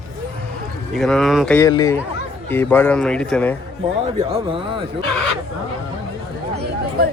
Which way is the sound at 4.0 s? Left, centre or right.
Right.